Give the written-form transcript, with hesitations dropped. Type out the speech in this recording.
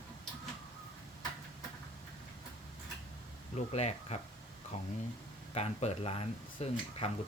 ลูกแรกครับของการเปิดร้านซึ่งทำก๋วย